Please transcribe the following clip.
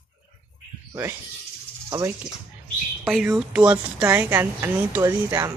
เว้ย เอาไปเก็บ ไปดูตัวสุดท้ายกัน อันนี้ตัวที่สาม